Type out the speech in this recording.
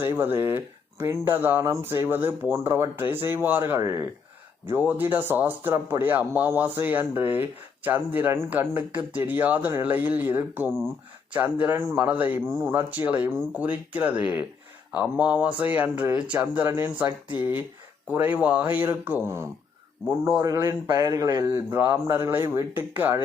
செய்வது, பிண்ட தானம் செய்வது போன்றவற்றை செய்வார்கள். ஜோதிட சாஸ்திரப்படி அமாவாசை அன்று சந்திரன் கண்ணுக்கு தெரியாத நிலையில் இருக்கும். சந்திரன் மனதையும் உணர்ச்சிகளையும் குறிக்கிறது. அமாவாசை அன்று சந்திரனின் சக்தி குறைவாக இருக்கும். முன்னோர்களின் பெயர்களில் பிராமணர்களை வீட்டுக்கு